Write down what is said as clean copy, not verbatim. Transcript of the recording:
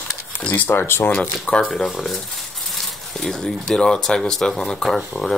Cause he started chewing up the carpet over there. He did all type of stuff on the carpet, whatever.